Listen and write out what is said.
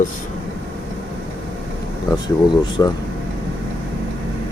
Nasip olursa.